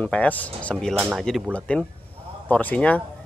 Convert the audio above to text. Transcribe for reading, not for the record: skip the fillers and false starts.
PS, 9 aja dibuletin. Torsinya.